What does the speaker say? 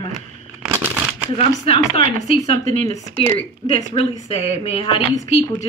Because I'm starting to see something in the spirit that's really sad, man. How these people just